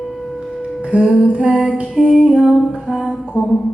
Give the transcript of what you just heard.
그대 기억하고.